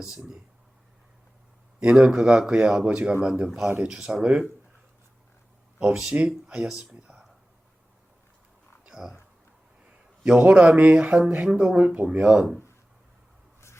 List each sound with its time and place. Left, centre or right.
0.0 s speech: centre
1.8 s speech: centre
5.8 s speech: centre
8.8 s a sound: centre
10.2 s speech: right